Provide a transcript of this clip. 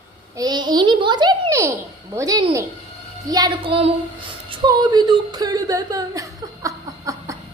ইনি বোঝেন নে, বোঝেন নে, কি আর কম, সবই দুঃখের ব্যাপার।